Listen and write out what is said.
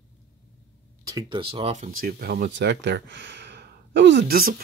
Take this off and see if the helmet's back there. That was a disappointment.